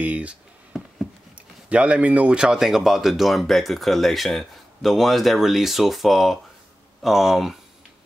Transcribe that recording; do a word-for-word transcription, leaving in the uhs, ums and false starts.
Y'all let me know what y'all think about the Doernbecher collection. The ones that released so far. Um,